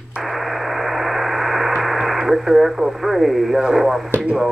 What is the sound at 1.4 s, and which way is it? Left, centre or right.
Speech, centre.